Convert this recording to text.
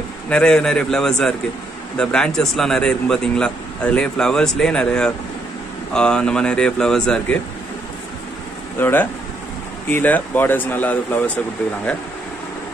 நிறைய நிறைய ஃப்ளவர்ஸாக இருக்குது. இந்த பிரான்ச்சஸ்லாம் நிறைய இருக்கும் பார்த்தீங்களா, அதுலேயே ஃப்ளவர்ஸ்லேயே நிறைய அந்த மாதிரி நிறைய ஃப்ளவர்ஸாக இருக்குது. அதோட கீழே பார்டர்ஸ் நல்லா அது ஃப்ளவர்ஸை கொடுத்துருக்காங்க.